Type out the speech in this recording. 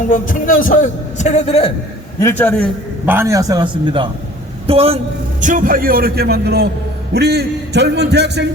청년 세대들의 일자리 많이 앗아갔습니다. 또한 취업하기 어렵게 만들어 우리 젊은 대학생.